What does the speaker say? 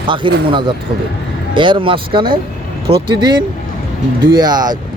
আখিরি মোনাজাত হবে। এর মাঝখানে প্রতিদিন দুই।